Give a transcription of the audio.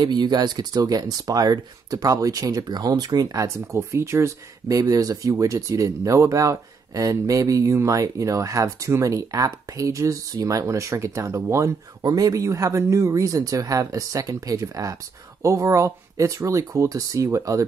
Maybe you guys could still get inspired to probably change up your home screen, add some cool features. Maybe there's a few widgets you didn't know about, and maybe you might, have too many app pages, so you might want to shrink it down to one, or maybe you have a new reason to have a second page of apps. Overall, it's really cool to see what other